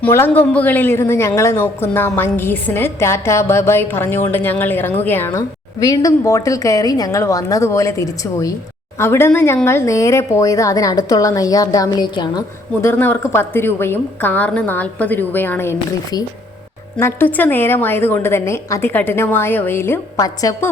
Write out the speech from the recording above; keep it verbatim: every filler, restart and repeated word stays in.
മുളങ്കൊമ്പുകളിലിരുന്ന് ഞങ്ങളെ നോക്കുന്ന മങ്കീസിന് Tata bye bye പറഞ്ഞുകൊണ്ട് ഞങ്ങൾ ഇറങ്ങുകയാണ്. വീണ്ടും ബോട്ടിൽ കയറി ഞങ്ങൾ വന്നതുപോലെ തിരിച്ചുപോയി. അവിടെ നിന്ന് ഞങ്ങൾ നേരെ പോയത് അതിനടുത്തുള്ള നെയ്യാർ ഡാമിലേക്കാണ്. മുതിർന്നവർക്ക് പത്ത് രൂപയും കാറിന് നാൽപ്പത് രൂപയാണ് എൻട്രി ഫീ. നട്ടുച്ച നേരമായതുകൊണ്ട് തന്നെ അതികഠിനമായ വെയിൽ, പച്ചപ്പ്.